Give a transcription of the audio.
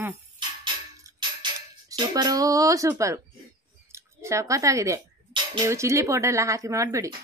ಸೂಪರೋ super, ಸಖತ್ತಾಗಿದೆ. ನೀವು chilli powder ಎಲ್ಲ ಹಾಕಿ ಮಾಡಬೇಡಿ.